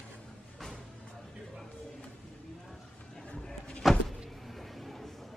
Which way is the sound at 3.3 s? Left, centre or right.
Centre.